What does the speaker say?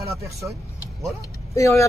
À la personne. Voilà. Et on a